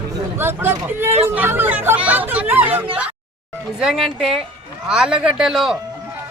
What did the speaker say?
ఒక్క పిల్లడు. నిజంగంటే ఆళ్లగడ్డలో.